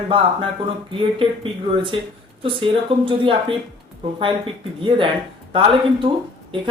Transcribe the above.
বা আপনার কোনো ক্রিয়েটেড পিক রয়েছে, তো সেরকম যদি আপনি প্রোফাইল পিকটি দিয়ে দেন তাহলে কিন্তু।